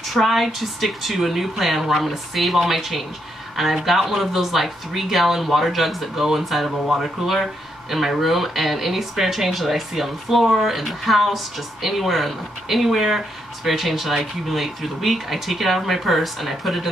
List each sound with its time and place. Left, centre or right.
0.1 s speech: centre